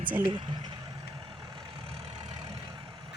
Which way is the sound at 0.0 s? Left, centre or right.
Right.